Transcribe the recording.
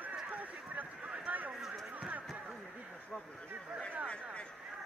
Все говорят, типа, туда я увидела, я не знаю, кто там. Ну, не видно, швабру же видно. Да.